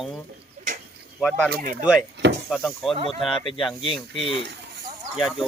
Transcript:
วัดบ้านลุงหมิ่นด้วย ก็ต้องขออนุโมทนาเป็นอย่างยิ่งที่ ญาติโยม